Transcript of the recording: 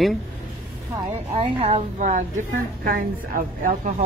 Hi, I have different kinds of alcohol.